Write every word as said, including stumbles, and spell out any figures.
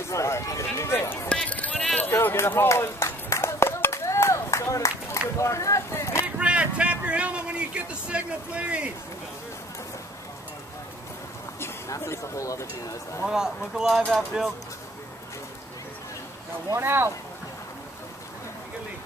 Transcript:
Let's go, get it rolling. Big Red, tap your helmet when you get the signal, please. Not since the whole other team knows that. Look, look alive, outfield. Got one out.